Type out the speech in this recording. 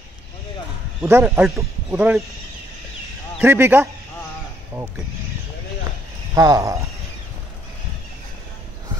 उधर अल्टो, उधर 3B का, ओके। हाँ हाँ।